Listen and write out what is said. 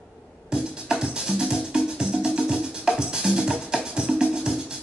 (no speech)